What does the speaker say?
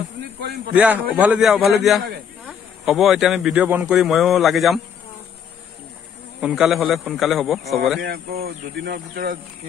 দিয়া, ভালে দিয়া, ভালে দিয়া। হ'ব, এতিয়া আমি ভিডিঅ' বন্ধ কৰি ময়ো লাগি যাম। সোনকালে হ'লে সোনকালে হ'ব চবৰে। আকৌ দুদিনৰ ভিতৰত।